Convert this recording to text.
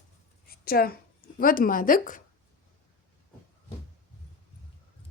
Ще ведмедик.